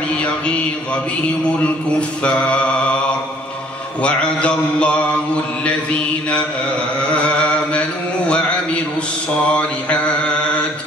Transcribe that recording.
ليغيظ بهم الكفار. وعد الله الذين آمنوا وعملوا الصالحات.